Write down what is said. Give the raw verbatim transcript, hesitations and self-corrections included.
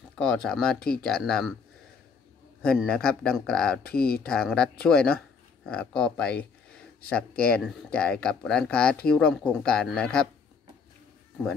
ก็สามารถที่จะนำ เงินนะครับดังกล่าวที่ทางรัฐช่วยเนาะ ก็ไป สแกนจ่ายกับร้านค้าที่ร่วมโครงการนะครับ เหมือน